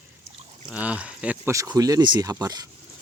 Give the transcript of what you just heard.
এক পাশ খুলে নিছি হাপার।